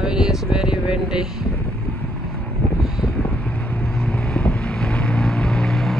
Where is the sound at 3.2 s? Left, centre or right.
Left.